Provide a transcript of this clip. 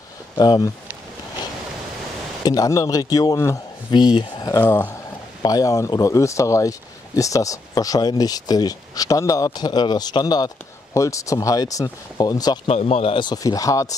In anderen Regionen wie Bayern oder Österreich ist das wahrscheinlich das Standardholz zum Heizen. Bei uns sagt man immer, da ist so viel Harz.